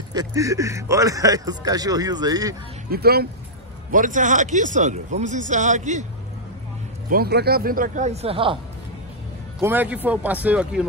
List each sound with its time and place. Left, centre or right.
0.1 s a man's voice: centre
2.9 s speech: right
7.1 s speech: right
9.6 s a man's voice: centre